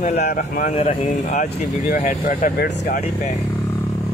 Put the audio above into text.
बिस्मिल्लाहिर्रहमानिर्रहीम। आज की वीडियो है टोयोटा विट्ज़ गाड़ी पे।